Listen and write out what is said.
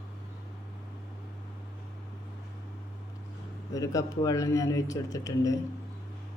ഒരു കപ്പ് വെള്ളം ഞാൻ ഒഴിച്ചെടുത്തിട്ടുണ്ട്.